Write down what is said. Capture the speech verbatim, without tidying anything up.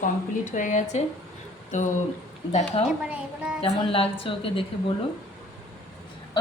Complete হয়ে গেছে, তো দেখাও কেমন লাগছে ওকে দেখে বলো।